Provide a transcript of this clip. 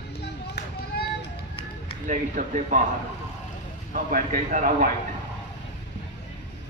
Leg stump से बाहर, umpire का इशारा वाइड।